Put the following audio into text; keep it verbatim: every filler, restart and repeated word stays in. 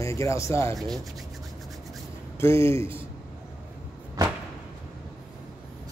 Man, get outside, man. Peace.